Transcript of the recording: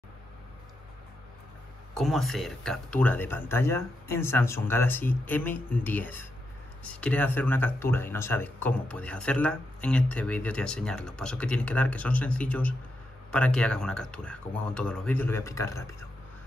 Cómo hacer captura de pantalla en Samsung Galaxy M10. Si quieres hacer una captura y no sabes cómo puedes hacerla, en este vídeo te voy a enseñar los pasos que tienes que dar, que son sencillos, para que hagas una captura. Como hago en todos los vídeos, lo voy a explicar rápido.